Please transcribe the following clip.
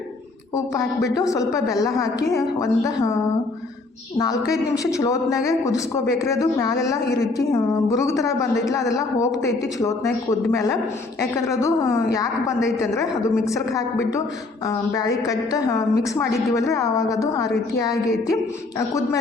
ಉಪ್ಪು ಹಾಕಿಬಿಟ್ಟು ಸ್ವಲ್ಪ ಬೆಲ್ಲ ಹಾಕಿ ಒಂದು 4-5 ನಿಮಿಷ ಚಲೋ ಹೊತ್ನಾಗೆ ಕುದಿಸ್ಕೋಬೇಕ್ರಿ. ಅದು ಮ್ಯಾಲೆಲ್ಲ ಈ ರೀತಿ ಬುರುಗ್ ಥರ ಬಂದೈತಲ್ಲ, ಅದೆಲ್ಲ ಹೋಗ್ತೈತಿ ಚಲೋ ಹೊತ್ನಾಗ ಕುದ್ಮೇಲೆ. ಯಾಕಂದ್ರೆ ಅದು ಯಾಕೆ ಬಂದೈತೆ ಅಂದ್ರೆ ಅದು ಮಿಕ್ಸರ್ಗೆ ಹಾಕಿಬಿಟ್ಟು ಬ್ಯಾಳೆ ಕಟ್ಟು ಮಿಕ್ಸ್ ಮಾಡಿದ್ದೀವಲ್ರಿ, ಆವಾಗ ಅದು ಆ ರೀತಿ ಆಗೈತಿ. ಕುದ್ಮೇಲೆ.